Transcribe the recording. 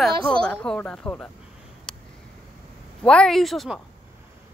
Hold up, hold up, hold up. Why are you so small?